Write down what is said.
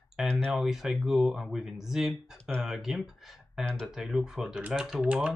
And now if I go within GIMP, and that I look for the latter one.